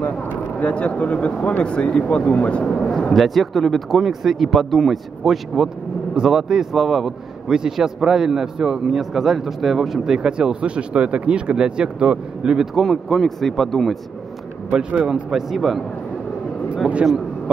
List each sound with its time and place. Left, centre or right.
0.6 s speech: left
3.1 s a man's voice: centre
12.7 s speech: centre
14.7 s a man's voice: centre
16.8 s a man's voice: centre